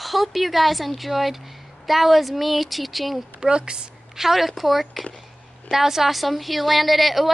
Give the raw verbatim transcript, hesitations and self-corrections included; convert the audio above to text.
Hope you guys enjoyed. That was me teaching Brooks how to cork. That was awesome. He landed it. It